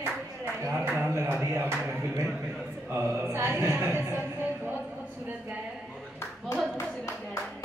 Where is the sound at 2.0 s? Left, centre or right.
Right.